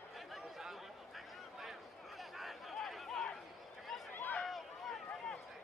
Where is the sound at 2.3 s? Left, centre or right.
Centre.